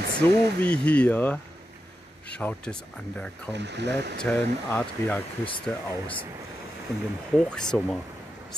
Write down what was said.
So wie hier schaut es an der kompletten Adriaküste aus. Und im Hochsommer.